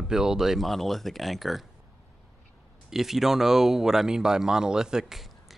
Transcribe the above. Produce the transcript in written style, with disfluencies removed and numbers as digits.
Build a monolithic anchor. If you don't know what I mean by monolithic,